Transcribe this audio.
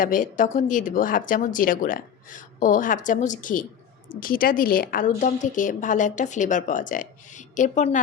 যাবে তখন দিয়ে দেবো হাফ চামচ জিরা গুঁড়া ও হাফ চামচ ঘি। ঘিটা দিলে আলুর দম থেকে ভালো একটা ফ্লেভার পাওয়া যায়। এরপর।